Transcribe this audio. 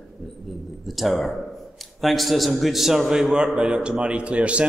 the tower. Thanks to some good survey work by Dr. Marie Claire.